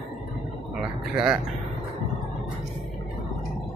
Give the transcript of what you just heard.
Malah gerak.